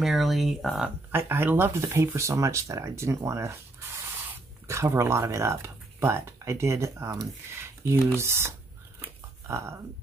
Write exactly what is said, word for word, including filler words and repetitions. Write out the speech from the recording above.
Primarily, uh, I, I loved the paper so much that I didn't want to cover a lot of it up, but I did um, use uh,